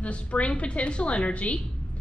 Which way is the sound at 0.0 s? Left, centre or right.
Left.